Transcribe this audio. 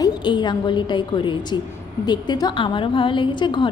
এই রঙ্গোলিটাই করেছি। দেখতে তো আমারও ভালো লেগেছে। ঘর।